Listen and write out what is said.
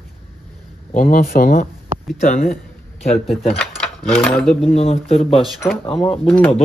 Ondan sonra bir tane kerpeten. Normalde bunun anahtarı başka ama bununla da